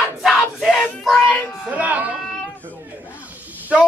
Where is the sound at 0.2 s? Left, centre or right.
Centre.